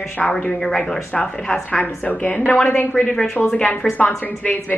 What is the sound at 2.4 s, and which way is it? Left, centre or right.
A woman's voice, left.